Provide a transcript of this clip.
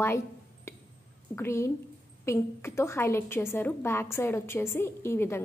White, green, పింక్తో highlight చేశారు. Back side వచ్చేసి ఈ విధంగా.